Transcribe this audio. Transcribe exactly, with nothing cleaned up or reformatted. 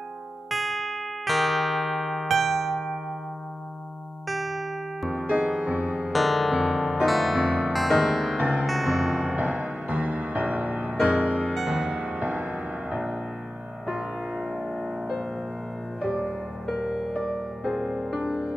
(no speech)